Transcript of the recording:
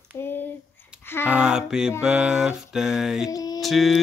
Happy birthday to.